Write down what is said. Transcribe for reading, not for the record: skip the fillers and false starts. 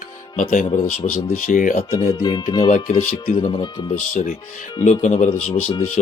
ಮತ್ತಾಯನ ಬರೆದ ಶುಭ ಸಂದೇಶ 10ನೇ ಅಧ್ಯಾಯ 8ನೇ ವಾಕ್ಯದ ಶಕ್ತಿ ನಮ್ಮನ್ನು ತುಂಬಿಸರಿ. ಲೂಕನ ಬರೆದ ಶುಭ ಸಂದೇಶ.